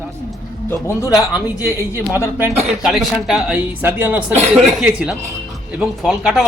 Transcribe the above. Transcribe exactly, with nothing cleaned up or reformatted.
তো বন্ধুরা, আমি যে এই যে মাদার প্ল্যান্টের কালেকশনটা এই সাদিয়া নার্সারিতে দেখিয়েছিলাম এবং ফল কাটা।